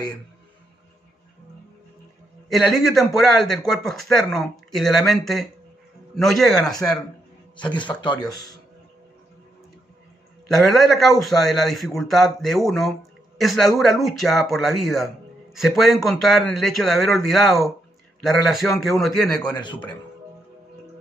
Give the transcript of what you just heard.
El alivio temporal del cuerpo externo y de la mente no llegan a ser satisfactorios. La verdadera causa de la dificultad de uno es la dura lucha por la vida. Se puede encontrar en el hecho de haber olvidado la relación que uno tiene con el Supremo.